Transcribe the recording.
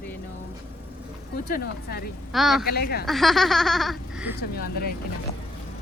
నేను కూర్చోను ఒకసారి. ఎక్కలేక కూర్చో, మేము అందరం ఎక్కినా.